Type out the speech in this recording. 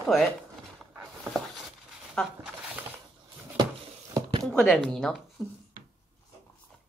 È un quadernino.